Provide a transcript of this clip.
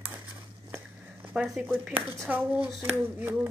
But I think with paper towels, you'll